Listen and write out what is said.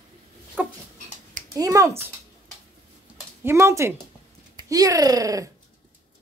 Kom. In je mand. Je mand in. Hier.